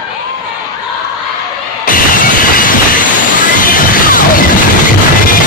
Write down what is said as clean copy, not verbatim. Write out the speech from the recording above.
(no speech)